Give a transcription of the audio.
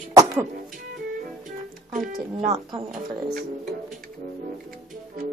I did not come here for this.